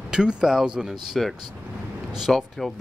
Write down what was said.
2006 Softail